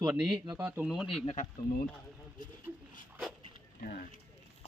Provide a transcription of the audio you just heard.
ส่วนนี้แล้วก็ตรงนู้นอีกนะครับ ตรงนู้น